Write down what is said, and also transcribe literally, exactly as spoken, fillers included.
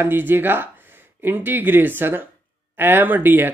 दीजिएगा, integration m d.